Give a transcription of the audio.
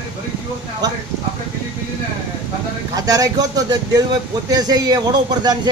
ખાધા રાખ્યો તો દેવીભાઈ પોતે છે એ વડોપ્રધાન છે.